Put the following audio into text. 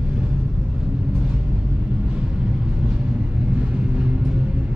(no speech)